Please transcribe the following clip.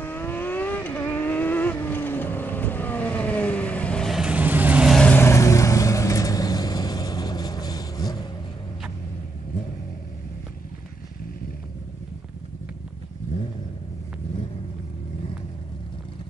(no speech)